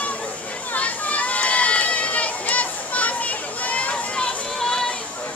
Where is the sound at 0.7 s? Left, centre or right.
Left.